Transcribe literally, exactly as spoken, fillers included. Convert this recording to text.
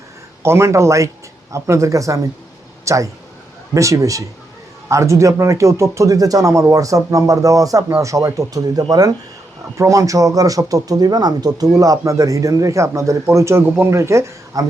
Comment আর like আপনাদের কাছে আমি চাই বেশি বেশি। আর যদি আপনারা কেউ তথ্য দিতে চান, আমার হোয়াটসঅ্যাপ নাম্বার দেওয়া আছে, আপনারা সবাই তথ্য দিতে পারেন, প্রমাণ সহকারে সব তথ্য দিবেন। আমি তথ্যগুলো আপনাদের হিডেন রেখে, আপনাদের পরিচয় গোপন রেখে আমি।